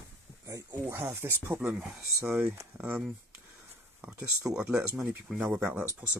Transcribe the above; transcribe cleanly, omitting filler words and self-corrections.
They all have this problem, so I just thought I'd let as many people know about that as possible.